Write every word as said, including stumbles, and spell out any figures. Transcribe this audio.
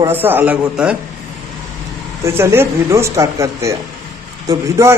थोड़ा सा अलग होता है। तो चलिए वीडियो स्टार्ट करते हैं। तो वीडियो।